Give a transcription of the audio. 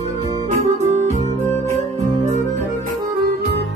(no speech)